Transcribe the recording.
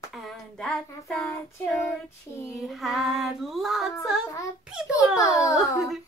And at that church he had lots of people.